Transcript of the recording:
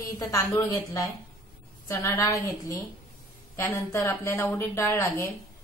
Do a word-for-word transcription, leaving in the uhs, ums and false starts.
इथं तांदूळ घेतलाय, चणा डाळ घेतली, त्यानंतर आपल्याला उडीद डाळ लागेल.